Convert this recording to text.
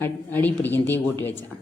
അടി പിടിക്കും തീ കൂട്ടി വെച്ചാൽ.